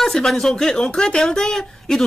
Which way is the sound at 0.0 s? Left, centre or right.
Centre.